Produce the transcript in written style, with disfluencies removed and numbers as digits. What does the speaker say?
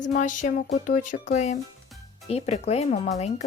Змащуємо куточок клеєм і приклеїмо маленьке.